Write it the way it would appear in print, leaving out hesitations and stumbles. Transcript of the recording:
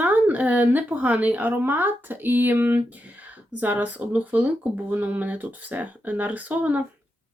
Непоганий аромат. І зараз одну хвилинку, бо воно у мене тут все нарисовано.